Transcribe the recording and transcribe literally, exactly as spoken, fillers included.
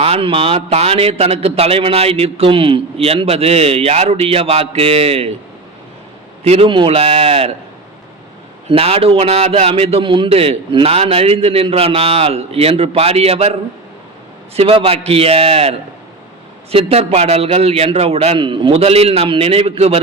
ஆன்மா தானே தனக்கு தலைவனாய் நிற்கும் என்பது யாருடைய வாக்கு? திருமூலர். நாடு உணாத அமிர்தம் உண்டு நான் அழிந்து நின்ற நாள் என்று பாடியவர் சிவவாக்கியர். சித்தர் பாடல்கள் என்றவுடன் முதலில் நம் நினைவுக்கு.